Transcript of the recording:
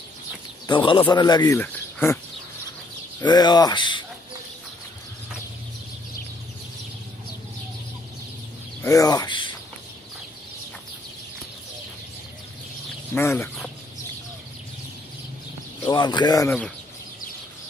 طب خلاص أنا اللي هجيلك. إيه يا وحش؟ إيه يا وحش؟ مالك؟ اوعى الخيانة بقى.